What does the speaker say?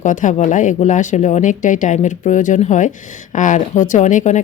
কথা বলা, এগুলো আসলে অনেকটাই টাইমের প্রয়োজন হয়। আর হচ্ছে অনেক অনেক।